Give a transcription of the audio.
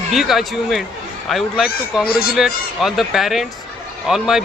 Big achievement. I would like to congratulate all the parents, all my.